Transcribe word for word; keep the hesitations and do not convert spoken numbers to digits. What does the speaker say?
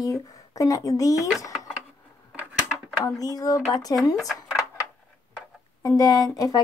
You connect these on these little buttons, and then if I